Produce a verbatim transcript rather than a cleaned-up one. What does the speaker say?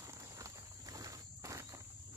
(no speech)